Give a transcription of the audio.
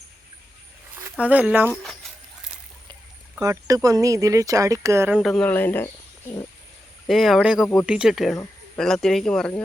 അതെല്ലാം കാട്ടുപന്നി ഇതിൽ ചാടി കയറുന്നുണ്ടെന്നുള്ളതിന്റെ അവിടെയൊക്കെ പൊട്ടിച്ചിട്ടേണോ വെള്ളത്തിലേക്ക് മറിഞ്ഞ്.